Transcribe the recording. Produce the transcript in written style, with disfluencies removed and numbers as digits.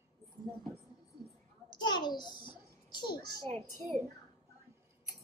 Daddy, cheese. There are two.